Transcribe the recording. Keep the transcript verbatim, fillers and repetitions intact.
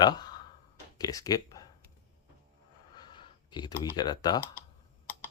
Okay, escape. Okay, kita pergi kat data.